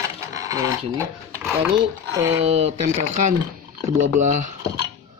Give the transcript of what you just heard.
Dalam sini. Lalu tempelkan kedua belah.